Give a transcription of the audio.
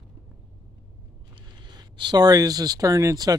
Sorry this has turned into such